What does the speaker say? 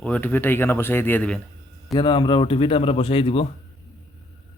ওই ওটিপিটা এখানে বসাই দিয়ে দিবেন। এখানে আমরা ওটিপিটা আমরা বসাই দিব।